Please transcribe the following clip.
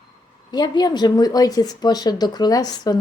Ja wiem, że mój ojciec poszedł do Królestwa.